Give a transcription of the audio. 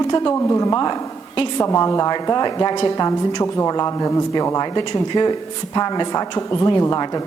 Yumurta dondurma ilk zamanlarda gerçekten bizim çok zorlandığımız bir olaydı. Çünkü sperm mesela çok uzun yıllardır